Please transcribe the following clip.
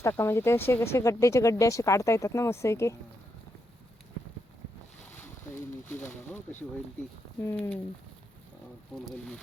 टाका, म्हणजे ते असे कसे गड्डेचे गड्डे असे काढता येतात ना मस्त की. आता ही मेथी बघा हो कशी होईल ती. पॉवरफुल होईल मेथी.